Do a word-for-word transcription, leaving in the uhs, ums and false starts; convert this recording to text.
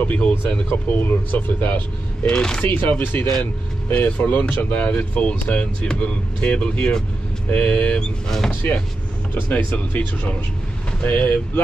Cubby holes then, the cup holder and stuff like that. Uh, the seat obviously then uh, for lunch and that, it folds down, so you have a little table here, um, and yeah, just nice little features on it. Uh,